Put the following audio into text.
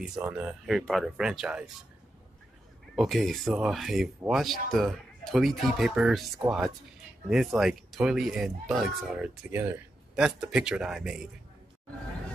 On the Harry Potter franchise. Okay, so I watched the Toilet Paper Squat, and it's like Toily and Bugs are together. That's the picture that I made.